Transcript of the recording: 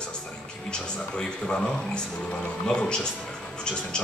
Starynkiewicza zaprojektowano i zbudowano nowoczesną jak na ówczesne